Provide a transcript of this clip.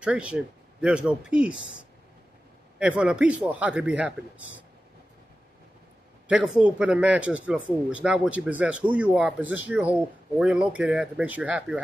There's no peace. And if I'm not peaceful, how could it be happiness? Take a fool, put a mansion, still a fool. It's not what you possess, who you are, position you hold, or where you're located at that makes you happy or